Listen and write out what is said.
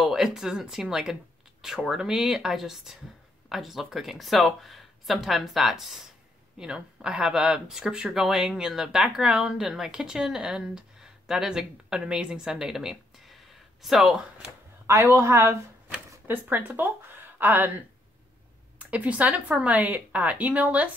It doesn't seem like a chore to me. I just love cooking. So sometimes that's, you know, I have a scripture going in the background in my kitchen, and that is an amazing Sunday to me. So I will have this printable. If you sign up for my email list,